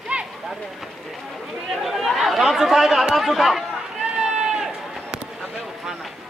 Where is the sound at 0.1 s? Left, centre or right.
Right.